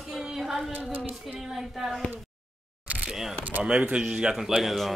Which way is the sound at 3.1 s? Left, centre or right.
Centre.